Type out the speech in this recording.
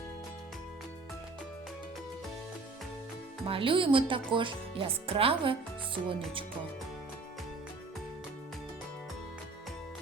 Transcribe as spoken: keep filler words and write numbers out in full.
Малюємо також яскраве сонечко.